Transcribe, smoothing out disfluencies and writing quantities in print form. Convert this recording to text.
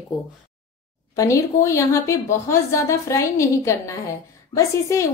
पनीर को यहाँ पे बहुत ज़्यादा फ्राई नहीं करना है, बस इसे।